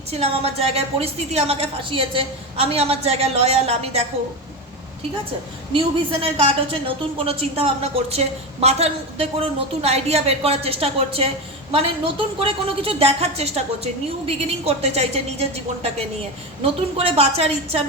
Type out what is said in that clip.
ছিলাম আমার জায়গায়, পরিস্থিতি আমাকে ফাঁসিয়েছে, আমি আমার জায়গায় লয়াল, আমি দেখো, ঠিক আছে। নিউ ভিশনের কার্ড হচ্ছে নতুন কোনো চিন্তা ভাবনা করছে, মাথার মধ্যে কোনো নতুন আইডিয়া বের করার চেষ্টা করছে, মানে নতুন করে কোনো কিছু দেখার চেষ্টা করছে, নিউ বিগিনিং করতে চাইছে নিজের জীবনটাকে নিয়ে, নতুন করে বাঁচার ইচ্ছা।